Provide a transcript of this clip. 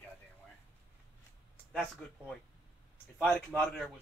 Goddamn way. That's a good point. If I had come out of there with